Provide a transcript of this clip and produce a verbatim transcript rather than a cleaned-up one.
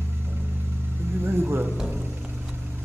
え、何これ。